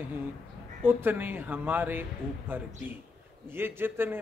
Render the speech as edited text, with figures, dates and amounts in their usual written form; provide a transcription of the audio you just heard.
हैं उतने हमारे ऊपर भी। ये जितने।